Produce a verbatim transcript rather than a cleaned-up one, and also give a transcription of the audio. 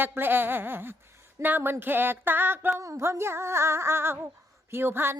แปลกๆหน้าเหมือนแขกตากลมผมยาว ผิวพรรณ